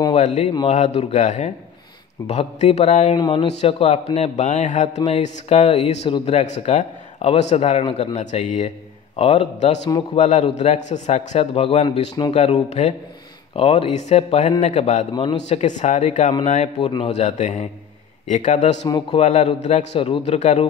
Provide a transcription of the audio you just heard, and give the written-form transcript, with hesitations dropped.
वाली महादुर्गा है। भक्ति परायण मनुष्य को अपने बाएं हाथ में इस रुद्राक्ष का अवश्य धारण करना चाहिए। और 10 मुख वाला रुद्राक्ष साक्षात भगवान विष्णु का रूप है और इसे पहनने के बाद मनुष्य के सारी कामनाएं पूर्ण हो जाते हैं। 11 मुख वाला रुद्राक्ष रुद्र का रूप।